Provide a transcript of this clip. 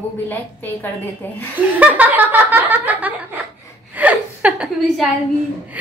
वो भी लाइक पे कर देते हैं। विशाल भी।